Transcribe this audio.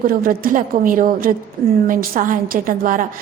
వృద్ధులకు మీరు సహాయం చేయడం ద్వారా.